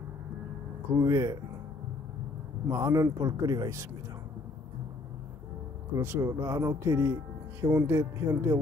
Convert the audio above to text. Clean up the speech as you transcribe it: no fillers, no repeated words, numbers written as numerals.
그 외에 많은 볼거리가 있습니다. 그래서 라한호텔이 해운대 현대.